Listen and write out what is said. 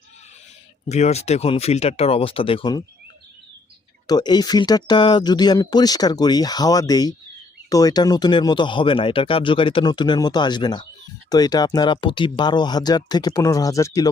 Viewers দেখুন ফিল্টারটার অবস্থা দেখুন। তো এই ফিল্টারটা যদি আমি পরিষ্কার করি, হাওয়া দেই, তো এটা নতুনের মতো হবে না, এটার কার্যকারিতা নতুনের মতো আসবে না। তো এটা আপনারা প্রতি 12,000 থেকে 15,000 কিলো।